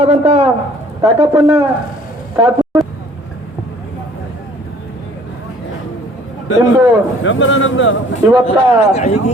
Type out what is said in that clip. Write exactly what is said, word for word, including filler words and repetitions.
ಆದಂತ ಕಾಕಪ್ಪಣ್ಣ ಕಾಕು ಇಂದು ಇವತ್ತ.